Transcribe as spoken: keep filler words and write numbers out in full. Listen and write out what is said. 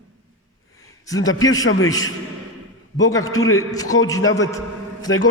Zatem ta pierwsza myśl Boga, który wchodzi nawet w najgorsze